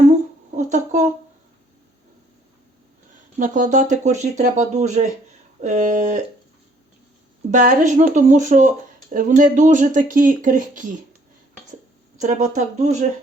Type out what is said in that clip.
Отако. Накладати коржі треба дуже бережно, тому що вони дуже такі крихкі. Треба так дуже.